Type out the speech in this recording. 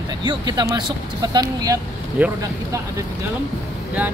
Yuk kita masuk cepetan lihat produk kita ada di dalam. Dan